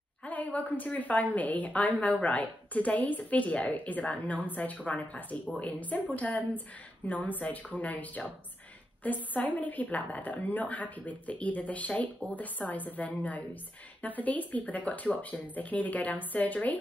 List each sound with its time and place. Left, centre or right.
0.2 s a woman's voice: left